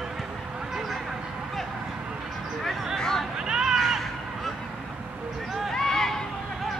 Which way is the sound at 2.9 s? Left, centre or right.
Centre.